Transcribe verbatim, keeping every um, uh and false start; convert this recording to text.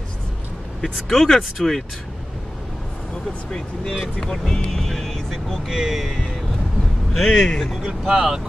It's Google Street. Google Street, הנה טבעוני, זה גוגל. היי. זה גוגל פארק.